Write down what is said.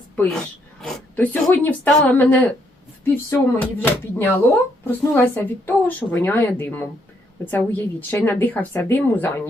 Спиш. То сьогодні встала, мене в 6:30 вже підняло, проснулася від того, що воняє димом. Оце уявіть, ще й надихався диму за ніч.